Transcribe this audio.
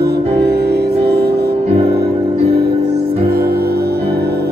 Raise above the sky.